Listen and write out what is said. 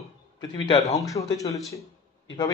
পৃথিবীটা ধ্বংস হতে চলেছে। এভাবে।